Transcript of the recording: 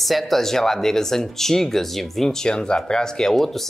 Exceto as geladeiras antigas de 20 anos atrás, que é outro